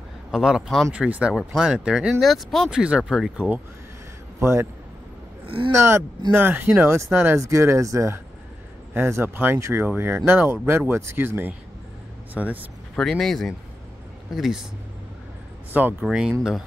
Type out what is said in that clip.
A lot of palm trees that were planted there, and that's palm trees are pretty cool, but not you know, it's not as good as a pine tree over here. No, redwood, excuse me. So that's pretty amazing. Look at these. It's all green, the